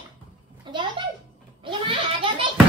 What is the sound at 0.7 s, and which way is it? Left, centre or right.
Speech, centre.